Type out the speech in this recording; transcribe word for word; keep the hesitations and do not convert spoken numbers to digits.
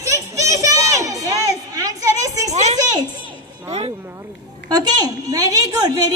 Sixty-six. Yes, answer is sixty-six. Okay, very good, very.